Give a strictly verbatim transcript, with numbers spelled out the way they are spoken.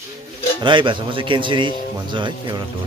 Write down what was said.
राई भाषामा चाहिँ केन्सेरी भन्छ है एउटा ढोल।